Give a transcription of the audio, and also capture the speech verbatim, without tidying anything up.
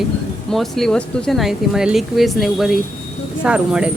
Mostly વસ્તુ છે ને અહીંથી મને લિક્વિડ્સ ને એવું બધી સારું મળે.